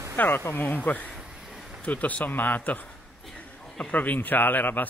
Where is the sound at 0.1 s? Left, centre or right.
Left.